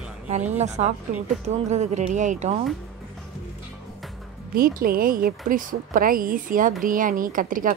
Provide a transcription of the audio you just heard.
நல்லா சாப்பிட்டு விட்டு தூங்குறதுக்கு ரெடி ஆகிட்டோம். வீட்டிலையே எப்படி சூப்பராக ஈஸியாக பிரியாணி, கத்திரிக்காய்.